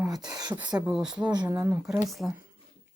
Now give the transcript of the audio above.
От, щоб все було сложено, ну, кресло.